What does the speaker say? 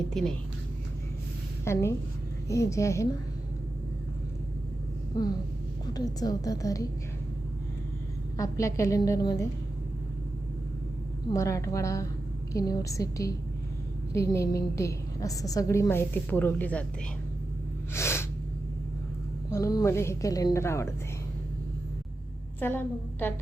माहिती नाही. आणि हे जे आहे ना, कुठे 14 तारीख आपल्या कॅलेंडरमध्ये मराठवाडा university renaming day असं सगळी माहिती पुरवली जाते, म्हणून मला हे कॅलेंडर आवडते. चला मग, टाटा.